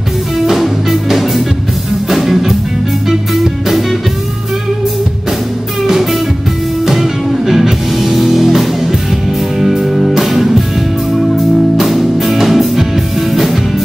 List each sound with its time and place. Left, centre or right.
0.5 s music: centre
6.9 s music: centre